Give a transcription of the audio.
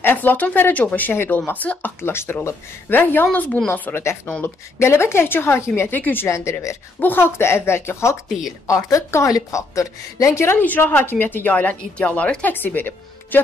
Əflatun Fərəcovun şəhid olması aktlaşdırılıb və yalnız bundan sonra dəfn olunub. Qələbə təkcə hakimiyyəti gücləndirmir. Bu xalq da əvvəlki xalq deyil, artıq qalib xalqdır. Lənkəran İcra Hakimiyyəti yayılan iddiaları təkzib edib.